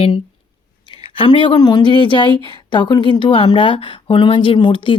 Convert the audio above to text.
আমরা যখন মন্দিরে যাই তখন কিন্তু আমরা হনুমানজির মূর্তি।